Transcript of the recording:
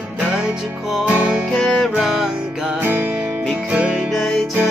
ได้จะของแค่ร่างกายไม่เคยได้ใจ